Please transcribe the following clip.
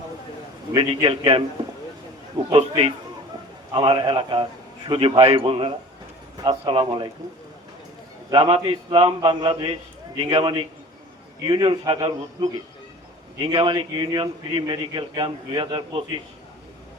Medical camp উপস্থিত আমার এলাকার সুধী ভাই বোনেরা, আসসালামু আলাইকুম। জামাতে ইসলাম বাংলাদেশ ডিঙ্গামানিক ইউনিয়ন শাখার উদ্যোগে Dingamanik union free medical camp 2025।